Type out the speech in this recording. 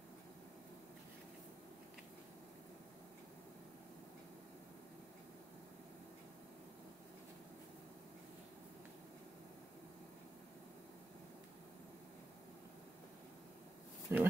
Anyway.